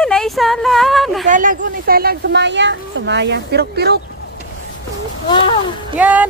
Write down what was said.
Naisalag. Isalag, oh, naisalag. Sumaya. Sumaya. Pirok-pirok. Yan.